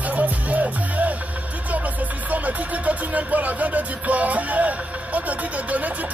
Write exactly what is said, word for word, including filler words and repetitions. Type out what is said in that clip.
Tu tues le saucisson, mais tu dis que tu n'aimes pas la viande du porc. On te dit de donner, tu.